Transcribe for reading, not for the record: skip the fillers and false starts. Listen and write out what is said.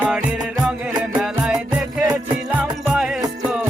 বাড়ির রঙের মেলায় দেখেছিলাম বায়েসকোপ।